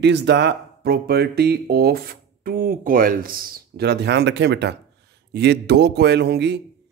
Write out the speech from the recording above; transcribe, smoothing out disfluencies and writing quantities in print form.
It is the property of two coils. जरा ध्यान रखें बेटा, ये दो कॉयल होंगी।